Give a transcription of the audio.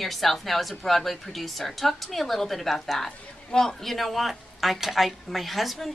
Yourself now as a Broadway producer. Talk to me a little bit about that. Well, you know what? My husband